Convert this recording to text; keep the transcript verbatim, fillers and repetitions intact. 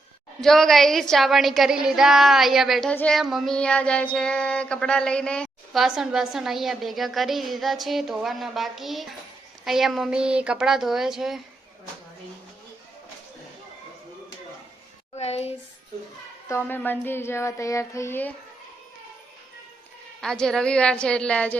જો ગાઈસ, ચા પાણી કરી લીધા, અહીંયા બેઠા છે. મમ્મી અહીંયા જાય છે કપડાં લઈને. વાસણ વાસણ અહીંયા ભેગા કરી દીધા છે, ધોવાના બાકી. અહીંયા મમ્મી કપડાં ધોવે છે. ગાઈસ, તો અમે મંદિર જવા તૈયાર થઈએ. આજે રવિવાર છે એટલે આજે.